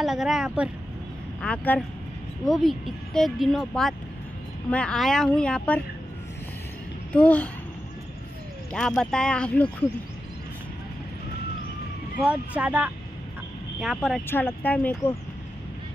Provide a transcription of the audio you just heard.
लग रहा है यहाँ पर आकर, वो भी इतने दिनों बाद मैं आया हूँ यहाँ पर, तो क्या बताया आप लोग को भी, बहुत ज़्यादा यहाँ पर अच्छा लगता है मेरे को।